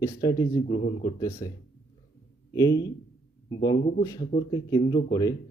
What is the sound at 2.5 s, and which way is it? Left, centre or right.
Speech, centre.